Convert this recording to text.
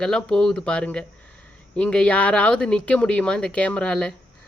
எல்லாம் போகுது பாருங்க. இங்கே யாராவது நிற்க முடியுமா இந்த கேமராவில்?